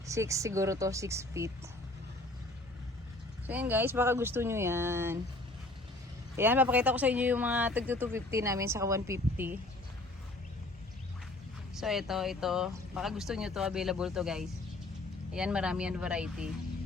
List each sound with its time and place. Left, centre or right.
0.1 s speech: centre
3.4 s speech: centre
6.3 s speech: centre
11.7 s speech: centre